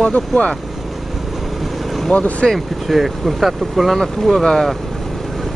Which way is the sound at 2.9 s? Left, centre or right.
Centre.